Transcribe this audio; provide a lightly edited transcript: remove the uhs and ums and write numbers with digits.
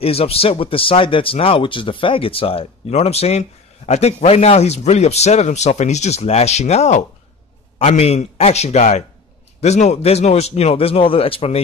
Is upset with the side that's now, which is the faggot side. You know what I'm saying? I think right now he's really upset at himself and he's just lashing out. I mean, Action Guy. There's no other explanation.